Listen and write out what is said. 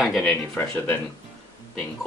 Can't get any fresher than being